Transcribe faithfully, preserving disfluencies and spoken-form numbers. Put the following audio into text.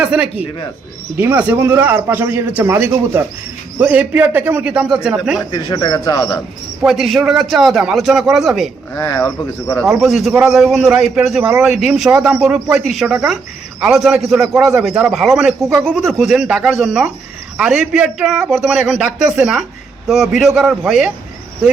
আছে নাকি? ডিমে আছে। ডিম আছে বন্ধুরা। আর পাশাপাশি এটা হচ্ছে মাদি কবুতর। তো এই পেয়ারটা কেমন কি দাম চাচ্ছেন আপনি? পঁয়ত্রিশশো টাকা চাওয়া দাম। পঁয়ত্রিশশো টাকা চাওয়া দাম, আলোচনা করা যাবে? হ্যাঁ, অল্প কিছু করা যাবে। অল্প কিছু করা যাবে বন্ধুরা। এই পেয়ার যদি ভালো লাগে, ডিম সহ দাম পড়বে পঁয়ত্রিশশো টাকা, আলোচনা কিছুটা করা যাবে। যারা ভালো মানে কোকা কবুতর খুঁজেন ডাকার জন্য, আর এই পেয়ারটা বর্তমানে এখন ডাকতেছে না, তো ভিডিও করার ভয়ে। তো।